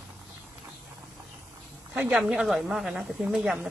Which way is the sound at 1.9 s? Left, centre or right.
Right.